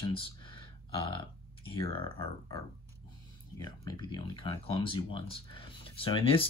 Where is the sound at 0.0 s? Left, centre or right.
Centre.